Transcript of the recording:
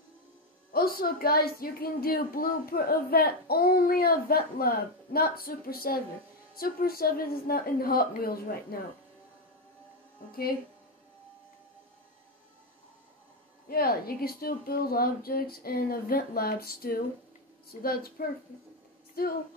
Also, guys, you can do Blueprint event only EventLab, not Super 7. Super 7 is not in Hot Wheels right now. Okay? Yeah, you can still build objects in Event Lab still. So that's perfect. Still,